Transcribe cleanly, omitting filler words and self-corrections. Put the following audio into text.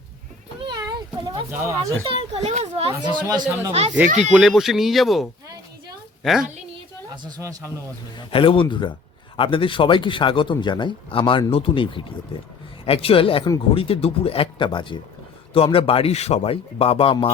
তুমি আর কোলে বসো, আমি তোমার কোলে বসবো। আসার সময় সামনে বসবে। এ কি কোলে বসে নিয়ে যাব? হ্যাঁ। আসার সময় সামনে বসবে। হ্যালো বন্ধুরা, আপনাদের সবাইকে স্বাগতম জানাই আমার নতুন এই ভিডিওতে। অ্যাকচুয়াল এখন ঘড়িতে দুপুর 1টা বাজে। তো আমরা বাড়ির সবাই, বাবা মা।